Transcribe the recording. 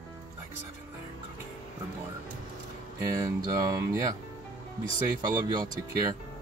Like 7-layer cookie or bar. And yeah, be safe. I love you all. Take care.